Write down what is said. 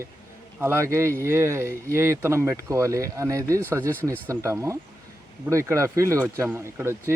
అలాగే ఏ ఏ విత్తనం పెట్టుకోవాలి అనేది సజెషన్ ఇస్తుంటాము. ఇప్పుడు ఇక్కడ ఫీల్డ్కి వచ్చాము. ఇక్కడ వచ్చి.